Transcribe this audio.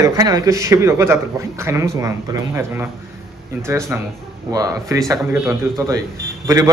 Khaina ke sebi rok jatra bo khaina muchung ang pore mo hai rokno interest nango. Wa free sakam ke ton totoi. Bwrwi.